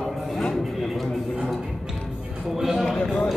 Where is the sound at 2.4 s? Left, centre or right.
Centre.